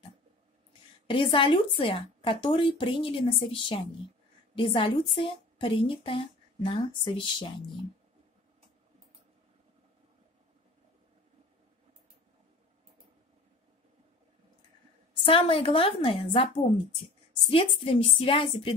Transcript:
Резолюция, которую приняли на совещании. Резолюция, принятая на совещании. Самое главное, запомните, средствами связи при